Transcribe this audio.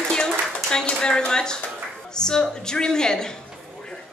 Thank you. Thank you very much. So, Dreamhead.